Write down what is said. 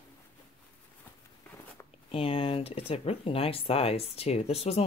And it's a really nice size too. This was